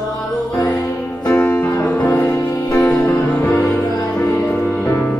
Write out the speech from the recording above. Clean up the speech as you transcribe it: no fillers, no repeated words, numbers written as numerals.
I will wait, I will wait, and I will wait right here for you.